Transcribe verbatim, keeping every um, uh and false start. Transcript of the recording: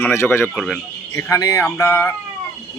মানে যোগাযোগ করবেন? এখানে আমরা।